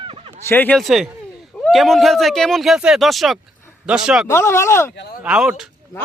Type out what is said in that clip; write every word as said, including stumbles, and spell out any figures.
সেই খেলছে, কেমন খেলছে, কেমন খেলছে দর্শক, দর্শক? ভালো ভালো। আউট।